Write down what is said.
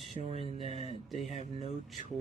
Showing that they have no choice.